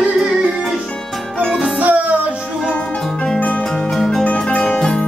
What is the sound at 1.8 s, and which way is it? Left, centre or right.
Music, right.